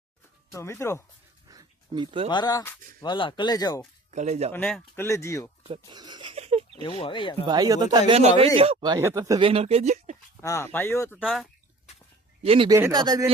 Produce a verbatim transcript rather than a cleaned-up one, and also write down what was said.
તો મિત્રો, મિત્રો, મારા વાલા કલેજાઓ કલેજાઓ અને કલેજીઓ, એવું આવે યાર. ભાઈઓ તથા બહેનો કહી દો, ભાઈઓ તથા બહેનો કહી દો. હા, ભાઈઓ તથા એની બહેનો. એકાદા.